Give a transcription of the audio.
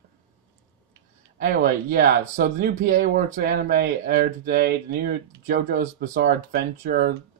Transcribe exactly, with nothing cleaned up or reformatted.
Anyway, yeah, so the new P A Works anime aired today, the new JoJo's Bizarre Adventure.